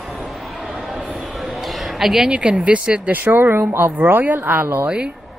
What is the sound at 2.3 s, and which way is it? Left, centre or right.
Speech, right.